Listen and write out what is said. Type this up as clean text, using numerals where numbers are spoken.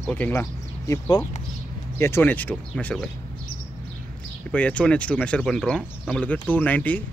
ஓகேங்களா? இப்போது H1 H2 measure by. இப்போ H1 H2 measure பண்ணுறோம். நம்மளுக்கு 290.